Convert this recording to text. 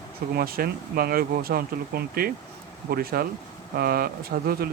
সুকুমার সেন। বাঙালি উপভাষা অঞ্চল কোনটি? বরিশাল। সাধু।